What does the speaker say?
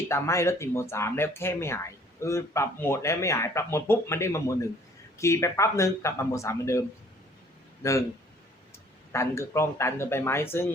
ทำให้รถติดโหมด3แล้วแค่ไม่หายปรับโหมดแล้วไม่หายปรับโหมดปุ๊บมันเด้งมาโหมด1ขี่ไปปั๊บนึงกลับมาโหมด3เหมือนเดิม1ตันคือกล้องตันเกินไปไหมซึ่ง